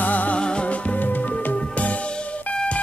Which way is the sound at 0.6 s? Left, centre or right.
Left.